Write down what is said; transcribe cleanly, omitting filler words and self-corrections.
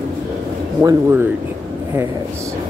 One word, has.